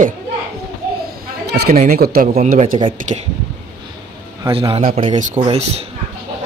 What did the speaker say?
আজকে নাই নাই করতে হবে, গন্ধ বেঁচে গায়ের থেকে। আজ नहाना पड़ेगा इसको गाइस।